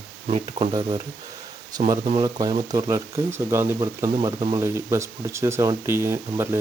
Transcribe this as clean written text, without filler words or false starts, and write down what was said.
மீட்டு கொண்டு வருவார். ஸோ மருதமலை கோயம்புத்தூரில் இருக்குது. ஸோ காந்திபுரத்துலேருந்து மருதமலை பஸ் பிடிச்சி 70 நம்பரில்.